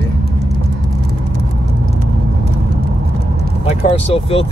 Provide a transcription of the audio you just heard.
My car's so filthy.